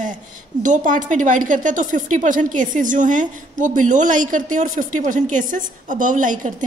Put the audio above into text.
है। दो पार्ट्स में डिवाइड करते हैं तो 50% केसेस जो हैं वो बिलो लाई करते हैं और 50% केसेस अबव लाई करते हैं।